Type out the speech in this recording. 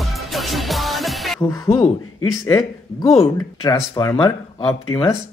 Hoo, it's a good Transformer Optimus.